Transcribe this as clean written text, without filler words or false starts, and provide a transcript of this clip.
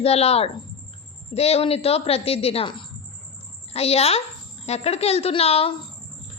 The lord. దేవునితో ప్రతిదినం. అయ్యా, ఎక్కడికి వెళ్తున్నావు?